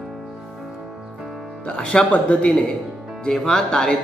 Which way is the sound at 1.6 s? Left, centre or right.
Centre.